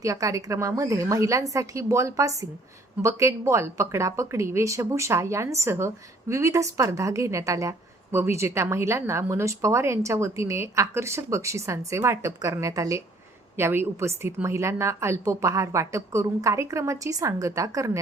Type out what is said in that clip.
या कार्यक्रमामध्ये महिलांसाठी ball passing, bucket ball, पकडापकडी, वेशभूषा यांसह विविध स्पर्धा घेण्यात आल्या व विजेत्या महिलांना मनोज पवार यांच्या वतीने आकर्षक बक्षिसांचे वाटप करण्यात आले. यावेळी उपस्थित महिलांना अल्पोपहार वाटप करून कार्यक्रमाची सांगता करण्यात.